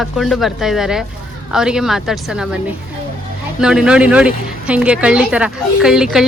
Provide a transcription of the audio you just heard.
ಹಾಕೊಂಡು ಬರ್ತಾ ಇದ್ದಾರೆ. ಅವರಿಗೆ ಮಾತಾಡ್ಸೋಣ ಬನ್ನಿ. ನೋಡಿ ನೋಡಿ ನೋಡಿ, ಹೆಂಗೆ ಕಳ್ಳಿ ಥರ ಕಳ್ಳಿ ಕಳ್ಳಿ.